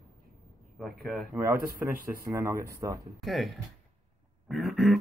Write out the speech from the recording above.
Like, anyway, I'll just finish this and then I'll get started. Okay.